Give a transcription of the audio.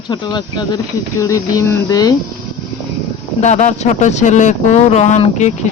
ছোট বাচ্চাদের খিচুড়ি ডিম দেই। দাদার ছোট ছেলেকেও রোহানকে।